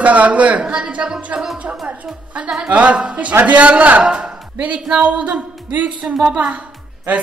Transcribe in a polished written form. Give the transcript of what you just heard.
Zararlı. Hadi çabuk çabuk çabuk çabuk. Hadi hadi. Al. Hadi yallah. Ben ikna oldum. Büyüksün baba.